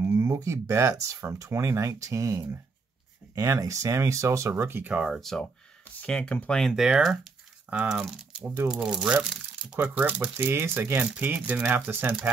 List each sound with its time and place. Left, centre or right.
0.0 s speech: right
4.6 s speech: right
5.0 s speech: centre
6.0 s speech: centre
6.6 s speech: centre
8.3 s crumpling: centre
8.6 s speech: centre
9.9 s speech: right